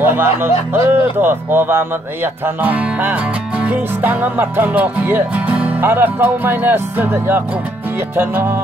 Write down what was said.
Obamyz, dost, obamyz ýatanok, ha. Hiç daňym atanok, ye. Arak gawmaý nätse-de Ýakup ýetenok.